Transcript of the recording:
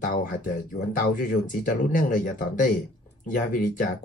Tau hais tias yuav ntau zuj zus ntxiv rau lub neej los yav tom ntej. Yog vim li cas?